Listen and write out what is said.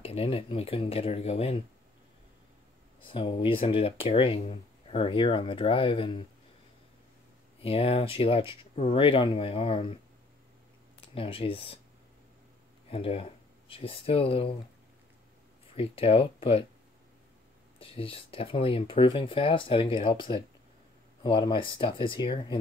In it, and we couldn't get her to go in. So we just ended up carrying her here on the drive, and yeah, she latched right onto my arm. Now she's still a little freaked out, but she's definitely improving fast. I think it helps that a lot of my stuff is here.